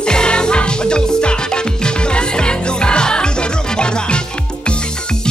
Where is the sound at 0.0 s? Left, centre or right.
Left.